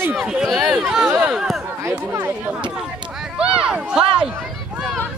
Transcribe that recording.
Hai!